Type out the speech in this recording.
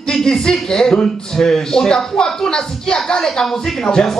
Usitikisike. Don't shake. Utakuwa tu nasikia kale kamuziki na Just